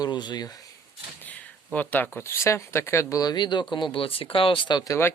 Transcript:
Кукурузою. Отак от. Все. Таке от було відео. Кому було цікаво, ставте лайк.